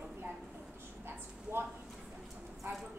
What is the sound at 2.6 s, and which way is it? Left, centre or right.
Speech, right.